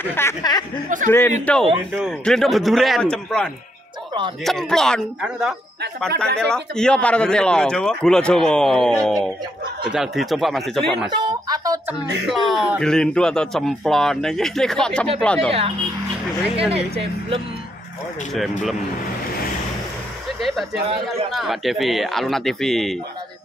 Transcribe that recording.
Glento. Glento beduren. Cemplon. Cemplon. Cemplon. Anu to? Parutan telo. Iya, parutan telo. Gula Jawa. Gula Jawa. Jajal dicoba, Mas, dicoba, Mas. Glintu atau cemplon? Glintu atau cemplon. Ini kok cemplon to? Ya. Ini jemblem. Jemblem. Sing gawe Mbak Devi Aluna. Mbak Devi, Aluna TV.